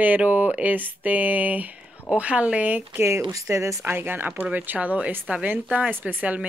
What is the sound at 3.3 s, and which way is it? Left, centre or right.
Speech, right.